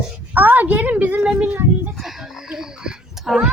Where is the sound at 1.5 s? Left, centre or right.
Right.